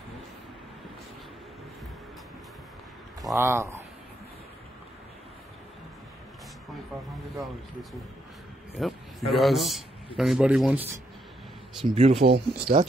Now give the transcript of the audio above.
Wow. $2,500 this one. Yep. If you guys, if anybody wants some beautiful statues.